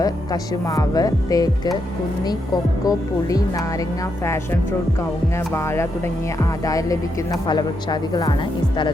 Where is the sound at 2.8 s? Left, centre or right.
Centre.